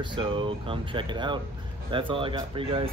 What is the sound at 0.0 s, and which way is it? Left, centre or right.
Speech, centre.